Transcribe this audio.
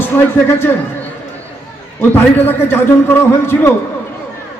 Light দেখেছেন? ওই বাড়িটা তাকে যাজন করা হয়েছিল।